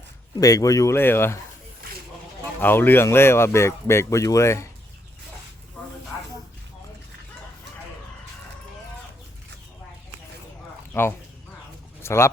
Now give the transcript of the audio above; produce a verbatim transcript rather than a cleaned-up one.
เบรกบอยู่เลยวะ เอาเรื่องเลยว่าเบรกเบรกบอยู่เลย เอา สลับ